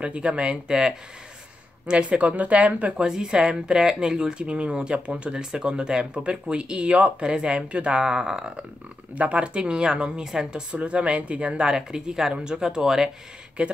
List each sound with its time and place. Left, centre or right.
0.0 s speech: right
3.1 s speech: centre
10.7 s speech: right
13.6 s speech: right